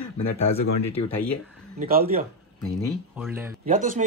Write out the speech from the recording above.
मैंने 1800 क्वांटिटी उठाई है। निकाल दिया? नहीं नहीं, होल्ड है। या तो उसमें।